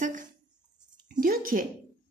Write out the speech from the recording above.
Tık. Diyor ki